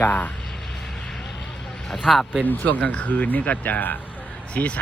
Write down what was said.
กา ถ้าเป็นช่วงกลางคืนนี่ก็จะสีสัน